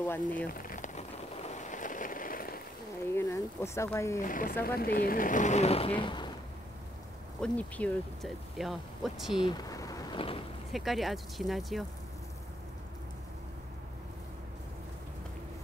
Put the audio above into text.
왔네요. 이거는 꽃사과예요. 꽃사과인데 얘는 또 이렇게 꽃잎이, 꽃이 색깔이 아주 진하지요.